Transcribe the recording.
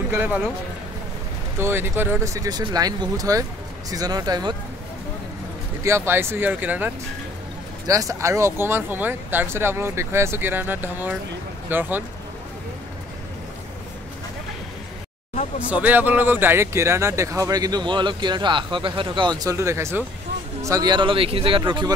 সোনকালে পালোঁ। তো এনেকুৱা ধৰণৰ চিটুৱেশ্যন, লাইন বহুত হয় ছিজনৰ টাইমত। এতিয়া পাইছোহি আৰু কেদাৰনাথ। জাষ্ট আৰু অকণমান সময়, তাৰপিছতে আপোনালোকক দেখুৱাই আছোঁ কেদাৰনাথ ধামৰ দৰ্শন। চবেই আপোনালোকক ডাইৰেক্ট কেদাৰনাথ দেখাব পাৰে, কিন্তু মই অলপ কেদাৰনাথৰ আশে পাশে থকা অঞ্চলটো দেখাইছোঁ। চাওক, ইয়াত অলপ এইখিনি জেগাত ৰখিব।